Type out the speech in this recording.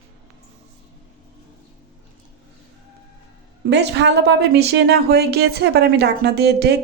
বেশ ভালোভাবে মিশিয়ে নেওয়া হয়ে গিয়েছে। এবার আমি ঢাকনা দিয়ে